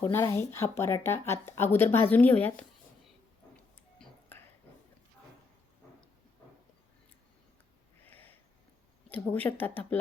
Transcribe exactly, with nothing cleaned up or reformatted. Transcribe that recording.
होणार आहे. हा पराठा आत अगोदर भाजून घेऊयात. तर बघू शकतात आपला.